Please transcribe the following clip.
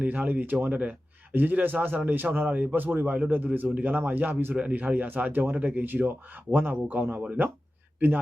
အနေထားလေးတွေကြုံရတတ်တယ်။အရေးကြီးတဲ့စာစာတွေလျှောက်ထားတာတွေ passport တွေပါလွတ်တဲ့သူတွေဆိုဒီကာလမှာရပြီဆိုတဲ့အနေထားတွေအစားကြုံရတတ်တဲ့ကိန်းရှိတော့ဝမ်းသာဖို့ကောင်းတာပေါ့လေနော်။ပညာ